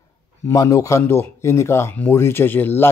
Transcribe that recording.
manu khan tu enika muri jaise.